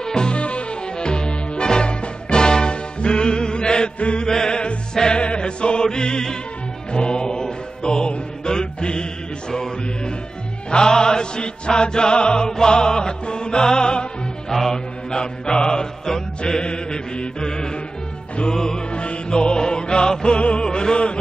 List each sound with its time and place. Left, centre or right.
0.0 s music: left
0.4 s music: left
0.9 s music: left
14.5 s music: centre
15.0 s music: left
16.6 s mantra: left
18.5 s music: left
18.9 s music: left